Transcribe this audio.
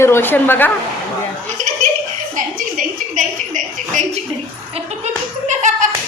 रोशन बघा.